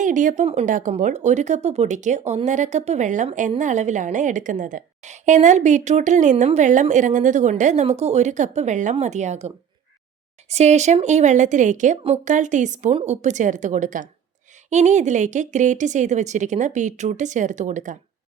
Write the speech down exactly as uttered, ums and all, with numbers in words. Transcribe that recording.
ഇടിയപ്പം ഉണ്ടാക്കുമ്പോൾ ഒരു കപ്പ് പൊടിക്ക് ഒന്നര കപ്പ് വെള്ളം എന്ന അളവിലാണ് എടുക്കുന്നത്. എന്നാൽ ബീട്രൂട്ടിൽ നിന്നും വെള്ളം ഇറങ്ങുന്നത് കൊണ്ട് നമുക്ക് ഒരു കപ്പ് വെള്ളം മതിയാകും. ശേഷം ഈ വെള്ളത്തിലേക്ക് മുക്കാൽ ടീസ്പൂൺ ഉപ്പ് ചേർത്ത് കൊടുക്കാം. ഇനി ഇതിലേക്ക് ഗ്രേറ്റ് ചെയ്ത് വെച്ചിരിക്കുന്ന ബീട്രൂട്ട് ചേർത്ത് കൊടുക്കാം.